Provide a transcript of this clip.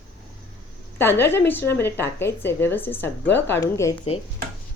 तांदळाच्या मिश्रणामध्ये टाकायचे, व्यवस्थित सगळं काढून घ्यायचे.